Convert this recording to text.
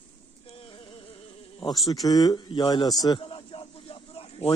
Aksu Köyü Yaylası.